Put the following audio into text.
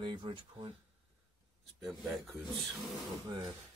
Leverage point. It's bent backwards. Up there.